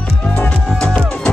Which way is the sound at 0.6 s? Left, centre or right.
Centre.